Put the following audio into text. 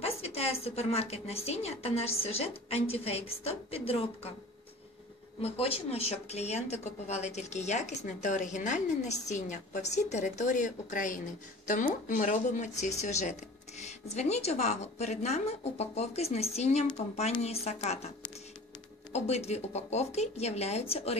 Вас вітає супермаркет насіння та наш сюжет «Антифейк Стоп підробка». Ми хочемо, щоб клієнти купували тільки якісне та оригінальне насіння по всій території України, тому ми робимо ці сюжети. Зверніть увагу, перед нами упаковки з насінням компанії Саката. Обидві упаковки являються